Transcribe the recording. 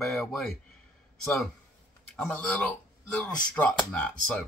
Bad way. So I'm a little distraught tonight. So.